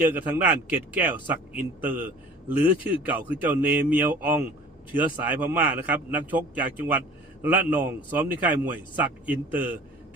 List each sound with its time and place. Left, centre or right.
0.1 s a man's voice: centre